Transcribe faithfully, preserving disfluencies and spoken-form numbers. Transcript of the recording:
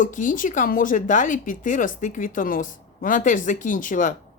Кінчика може далі піти рости квітонос. Вона теж закінчила.